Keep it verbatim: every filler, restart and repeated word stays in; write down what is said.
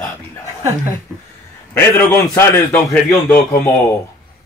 Dávila. Pedro González Don Jediondo como.